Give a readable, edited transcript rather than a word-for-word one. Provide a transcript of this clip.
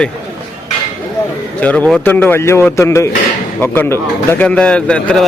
ചെറുപോത്തുണ്ട്, വലിയ പോത്തുണ്ട്, ഒക്കെ ഉണ്ട്. ഇതൊക്കെ എന്താ എത്ര?